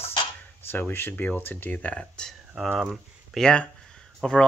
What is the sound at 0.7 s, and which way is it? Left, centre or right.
Speech, left.